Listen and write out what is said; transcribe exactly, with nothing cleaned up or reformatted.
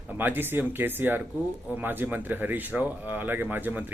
మాజీ సీఎం కేసీఆర్ కు మాజీ మంత్రి హరీష్ రావు, అలాగే మాజీ మంత్రి.